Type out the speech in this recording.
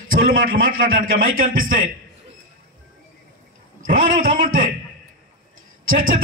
సొల్లు మాటలు మాట్లాడడానికి మైక్ అనిపిస్తే రాను దమ్ముంటే చర్చ.